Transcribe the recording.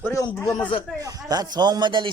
Görüyor musun babamızı? Lan son model.